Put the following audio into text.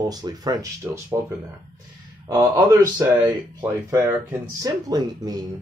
Mostly French still spoken there. Others say Playfair can simply mean